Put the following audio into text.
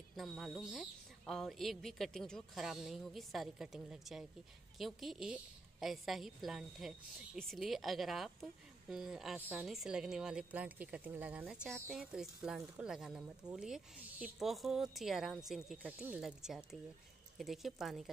इतना मालूम है। और एक भी कटिंग जो ख़राब नहीं होगी, सारी कटिंग लग जाएगी, क्योंकि ये ऐसा ही प्लांट है। इसलिए अगर आप आसानी से लगने वाले प्लांट की कटिंग लगाना चाहते हैं तो इस प्लांट को लगाना मत भूलिए, ये बहुत ही आराम से इनकी कटिंग लग जाती है। ये देखिए पानी का।